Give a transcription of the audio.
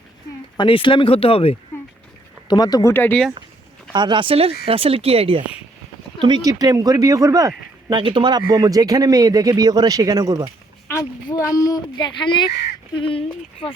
মানে ইসলামিক হতে হবে। তোমার তো গুড আইডিয়া। আর রাসেলের কি আইডিয়া? তুমি কি প্রেম করে বিয়ে করবা, নাকি তোমার আব্বু আম্মু যেখানে মেয়ে দেখে বিয়ে করে সেখানে করবা? আব্বু আম্মু যেখানে।